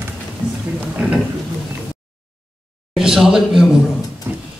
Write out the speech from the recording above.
Sağlık memuru.